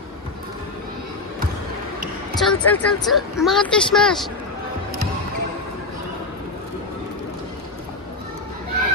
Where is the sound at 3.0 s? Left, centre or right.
Centre.